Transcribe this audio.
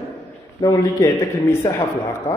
لون اللي كيعطيك المساحة في العقار.